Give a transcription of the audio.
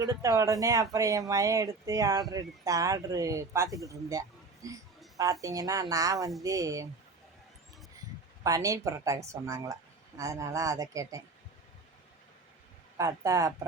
கொடுத்த உடனே அப்புறம் என் மகன் எடுத்து ஆர்ட்ரு பார்த்துக்கிட்டு இருந்தேன். பார்த்தீங்கன்னா நான் வந்து பன்னீர் பரோட்டா சொன்னாங்களாம், அதனால் அதை கேட்டேன். பார்த்தா அப்புறம்.